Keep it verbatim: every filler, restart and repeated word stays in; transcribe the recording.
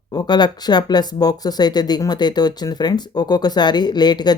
ఒక లక్ష plus boxes అయితే దిగుమతి అయితే వచ్చింది ఫ్రెండ్స్. ఒక్కొక్కసారి లేట్గా.